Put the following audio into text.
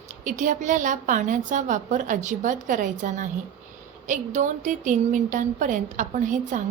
इथे आपल्याला पाण्याचा वापर अजिबात करायचा नाही. एक 2 ते 3 मिनिटांपर्यंत आपण हे चांगलं.